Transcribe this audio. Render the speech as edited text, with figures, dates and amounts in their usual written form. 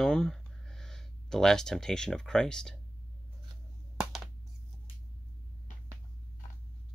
Film, The Last Temptation of Christ.